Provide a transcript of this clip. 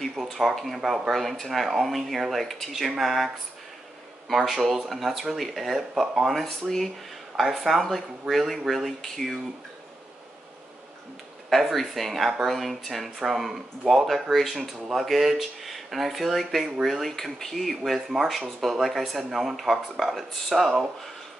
People talking about Burlington. I only hear like TJ Maxx, Marshalls, and that's really it. But honestly, I found like really, really cute everything at Burlington, from wall decoration to luggage, and I feel like they really compete with Marshalls, but like I said, no one talks about it. So